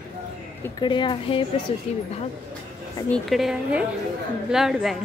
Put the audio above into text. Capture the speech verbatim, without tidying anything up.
इकडे आहे प्रसूती विभाग आणि इकडे आहे ब्लड बँक.